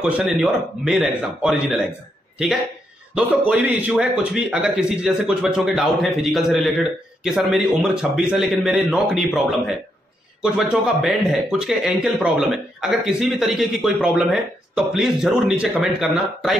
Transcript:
Question in your main exam, original exam. ठीक है दोस्तों, कोई भी इश्यू है, कुछ भी अगर किसी चीज से कुछ बच्चों के डाउट है फिजिकल से रिलेटेड कि सर मेरी उम्र 26 है लेकिन मेरे knock knee problem है, कुछ बच्चों का बैंड है, कुछ के एंकल प्रॉब्लम है, अगर किसी भी तरीके की कोई प्रॉब्लम है तो प्लीज जरूर नीचे कमेंट करना, ट्राई।